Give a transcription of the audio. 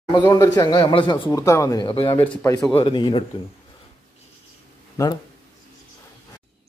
ആമസോണിന്റെ ഒരു ചങ്ങ നമ്മളെ സുഹൃത്താണ് വന്നത്. അപ്പോൾ ഞാൻ വിചാരിച്ച് പൈസ ഒക്കെ നീനെടുത്തു. എന്നാണ്.